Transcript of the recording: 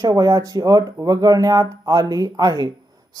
वयाची अट वगळण्यात आली आहे.